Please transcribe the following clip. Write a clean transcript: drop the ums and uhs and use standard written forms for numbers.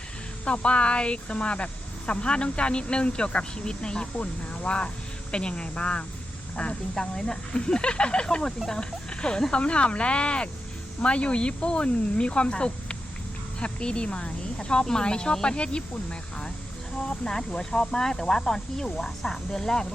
ต่อไปจะมาแบบสัมภาษณ์น้องจานิดนึงเกี่ยวกับชีวิตในญี่ปุ่นนะว่าเป็นยังไงบ้าง เข้าหมดจริงจังเลยเนี่ย เข้าหมดจริงจังเขิน คำถามแรก มาอยู่ญี่ปุ่นมีความสุข happy ดีไหม ชอบไหม ชอบประเทศญี่ปุ่นไหมคะ ชอบนะ ถือว่าชอบมาก แต่ว่าตอนที่อยู่อ่ะ3 เดือนแรก